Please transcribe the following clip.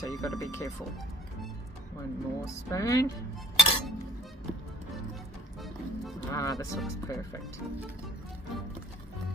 So you've got to be careful. One more spoon. Ah, this looks perfect.